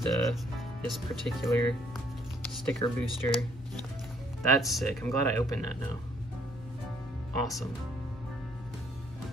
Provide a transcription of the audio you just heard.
This particular sticker booster. That's sick. I'm glad I opened that now. Awesome.